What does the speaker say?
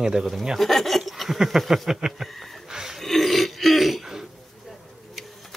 되거든요.